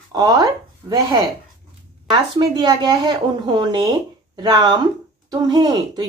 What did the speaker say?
और वह। लास्ट में दिया गया है उन्होंने, राम, तुम्हें। तो